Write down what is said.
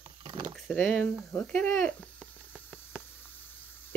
Mix it in. Look at it.